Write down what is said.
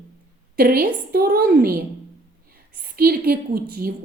Три сторони. Скільки кутів?